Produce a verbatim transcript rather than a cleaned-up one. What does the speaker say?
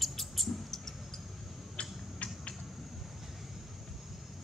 (no speech)